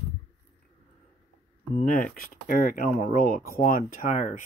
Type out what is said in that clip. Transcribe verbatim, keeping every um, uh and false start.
Next, Aric Almirola quad tires.